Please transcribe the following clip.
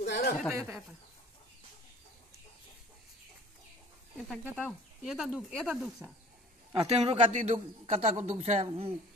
यता यता यता यता कता हौ? यता दुख्छ। तिम्रो कति दुख, कताको दुख्छ?